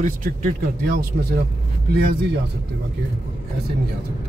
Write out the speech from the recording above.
Restricted कर दिया, उसमें सिर्फ प्लेयर्स ही जा सकते, बाकी ऐसे नहीं जा सकते।